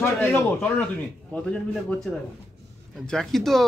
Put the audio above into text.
নেবো, চলো না তুমি। কতজন মিলে করছে দেখো। জাকি তো।